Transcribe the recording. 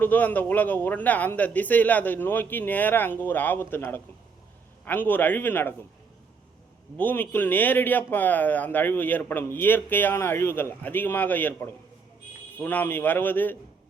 அந்த உலக உருண்டை அந்த திசையில் அதை நோக்கி நேராக அங்கே ஒரு ஆபத்து நடக்கும், அங்கே ஒரு அழிவு நடக்கும். பூமிக்குள் நேரடியாக அந்த அழிவு ஏற்படும். இயற்கையான அழிவுகள் அதிகமாக ஏற்படும். சுனாமி வருவது,